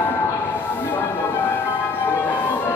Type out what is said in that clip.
2番乗り場。